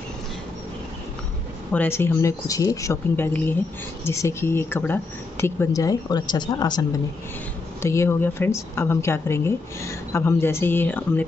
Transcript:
और ऐसे ही हमने कुछ ये शॉपिंग बैग लिए हैं जिससे कि ये कपड़ा ठीक बन जाए और अच्छा सा आसन बने। तो ये हो गया फ्रेंड्स। अब हम क्या करेंगे, अब हम जैसे ये हमने।